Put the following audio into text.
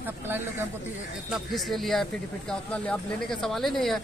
अब क्लाइंट लोग हमको इतना फीस ले लिया है एफिडेविट का, उतना अब लेने के सवाल ही नहीं है।